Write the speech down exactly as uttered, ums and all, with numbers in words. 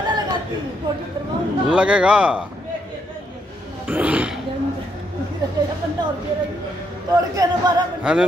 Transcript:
लगेगा।